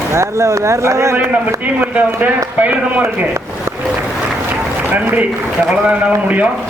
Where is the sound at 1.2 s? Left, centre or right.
Right.